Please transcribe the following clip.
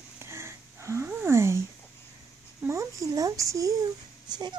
Hi. Mommy loves you. Say,